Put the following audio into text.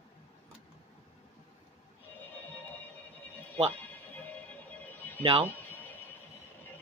What? No?